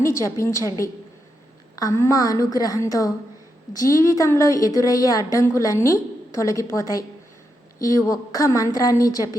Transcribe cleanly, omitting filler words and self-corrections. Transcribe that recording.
జపించండి. అమ్మ అనుగ్రహంతో జీవితంలో ఎదురయ్యే అడ్డంకులన్నీ తొలగిపోతాయి. ఈ ఒక్క మంత్రాన్ని.